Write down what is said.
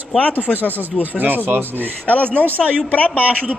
Quatro foi só essas duas? Foi só essas duas. Não, só as duas. Elas não saiu pra baixo do